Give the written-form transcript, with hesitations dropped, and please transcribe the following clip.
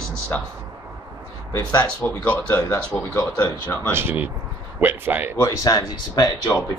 And stuff. But if that's what we got to do, that's what we got to do. Do you know what I mean? You need wet flat. What he's saying is it's a better job if